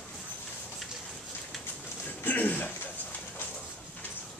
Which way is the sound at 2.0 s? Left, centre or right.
Left.